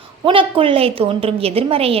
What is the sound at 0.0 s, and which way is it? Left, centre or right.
A woman's voice, right.